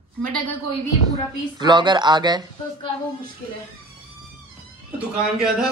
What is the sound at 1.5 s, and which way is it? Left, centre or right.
Speech, centre.